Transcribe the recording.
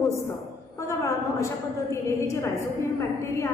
पोहोचतं. बघा बाळांनो, अशा पद्धतीने हे जे रायझोबियम बॅक्टेरिया.